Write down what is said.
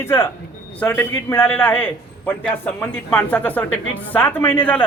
Certificate मिळालेलं आहे, पण त्या संबंधित माणसाचं सर्टिफिकेट 7 महिने झालं.